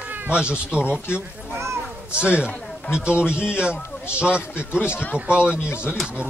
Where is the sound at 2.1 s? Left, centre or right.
Centre.